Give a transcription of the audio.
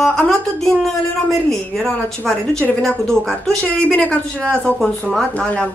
Am luat-o din Leroy Merlin, era la ceva reducere, venea cu două cartușe. Ei bine, cartușele alea s-au consumat, na, le-am